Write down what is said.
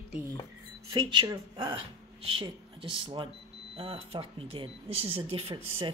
The feature of, shit, I just slide, fuck me dead. This is a different set.